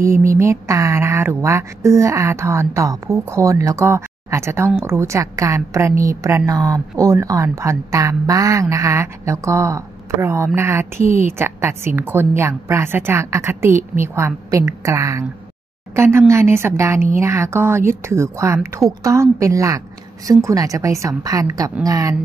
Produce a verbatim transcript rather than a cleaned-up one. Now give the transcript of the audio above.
มีเมตตานะคะ หรือว่าเอื้ออาทรต่อผู้คน แล้วก็อาจจะต้องรู้จักการประนีประนอม โอนอ่อนผ่อนตามบ้างนะคะ แล้วก็พร้อมนะคะที่จะตัดสินคนอย่างปราศจากอคติมีความเป็นกลาง การทำงานในสัปดาห์นี้นะคะ ก็ยึดถือความถูกต้องเป็นหลัก ซึ่งคุณอาจจะไปสัมพันธ์กับงาน